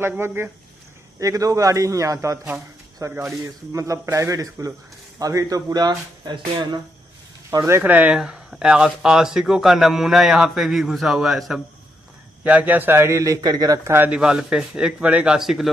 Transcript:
लगभग एक दो गाड़ी ही आता था सर, गाड़ी मतलब प्राइवेट स्कूल। अभी तो पूरा ऐसे है ना। और देख रहे हैं आशिकों का नमूना यहाँ पे भी घुसा हुआ है सब। क्या क्या शायरी लिख करके रखा है दीवार पे, एक पर एक आशिक लोग।